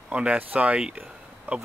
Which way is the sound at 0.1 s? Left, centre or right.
Centre.